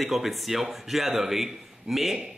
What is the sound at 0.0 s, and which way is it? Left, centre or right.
Speech, centre.